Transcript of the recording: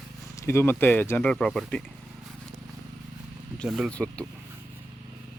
ಇದು ಮತ್ತು general property, general ಸ್ವತ್ತು.